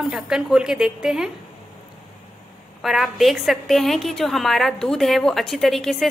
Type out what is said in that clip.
हम ढक्कन खोल के देखते हैं और आप देख सकते हैं कि जो हमारा दूध है वो अच्छी तरीके से